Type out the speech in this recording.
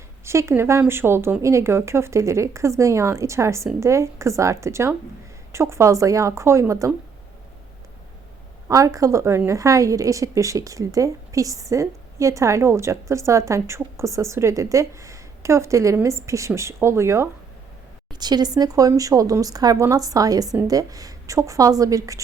Şeklini vermiş olduğum İnegöl köfteleri kızgın yağın içerisinde kızartacağım. Çok fazla yağ koymadım. Arkalı önlü her yeri eşit bir şekilde pişsin. Yeterli olacaktır. Zaten çok kısa sürede de köftelerimiz pişmiş oluyor. İçerisine koymuş olduğumuz karbonat sayesinde çok fazla bir küçük